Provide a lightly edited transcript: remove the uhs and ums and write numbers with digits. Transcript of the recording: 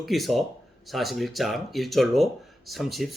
욥기서 41장 1절로 34.